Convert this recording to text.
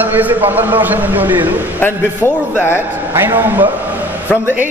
സർവീസിൽ 12 വർഷം ഞാൻ ജോലി ചെയ്തു. And before that, അതിനു മുമ്പ് from the